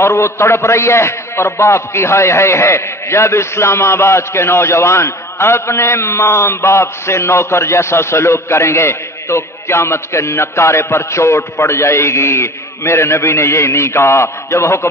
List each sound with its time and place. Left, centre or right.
0.0 s a man's voice: left